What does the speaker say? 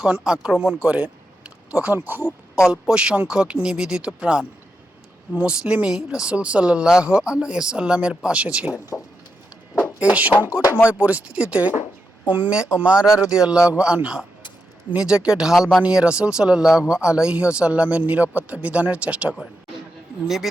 আক্রমণ করে, তখন খুব অল্প সংখ্যক নিবেদিত প্রাণ মুসলিমই রাসূল সাল্লাল্লাহু আলাইহি সাল্লামের পাশে ছিলেন। এই সংকটময় পরিস্থিতিতে উম্মে উমারা রাদিয়াল্লাহু আনহা নিজেকে ঢাল বানিয়ে রাসূল সাল্লাল্লাহু আলাইহি সাল্লামের নিরাপত্তা বিধানের চেষ্টা করেন।